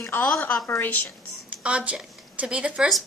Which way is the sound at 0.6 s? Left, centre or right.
Left.